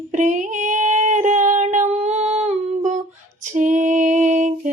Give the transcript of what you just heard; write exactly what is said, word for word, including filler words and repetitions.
ప్రేరణంబు.